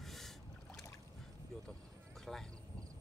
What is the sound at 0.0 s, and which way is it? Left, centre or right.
Rowboat, centre.